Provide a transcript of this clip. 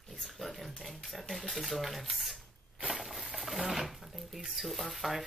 These plug-in things. I think this is the one that's, no, I think these two are 5.